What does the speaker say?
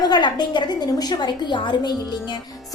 அப்படிங்கிறது இந்த நிமிஷம் வரைக்கும் யாருமே இல்லைங்க.